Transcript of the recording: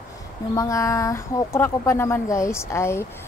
Yung mga okra ko pa naman guys ay